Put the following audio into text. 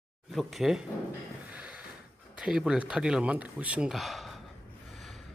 이렇게 테이블 다리를 만들고 있습니다.